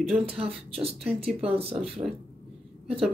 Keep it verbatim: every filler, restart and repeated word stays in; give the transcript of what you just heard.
You don't have just twenty pounds, Alfred. What about